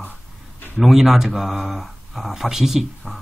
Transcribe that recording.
容易呢这个发脾气啊。